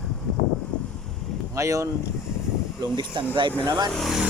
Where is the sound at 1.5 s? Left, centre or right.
Right.